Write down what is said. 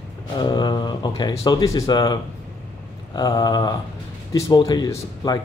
Okay, so this is this voltage is like